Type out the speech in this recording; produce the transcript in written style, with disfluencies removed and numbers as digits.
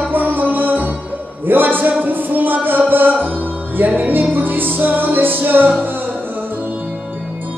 Kwa mama wewacha kufuma kaba, ya nini kujisonesha?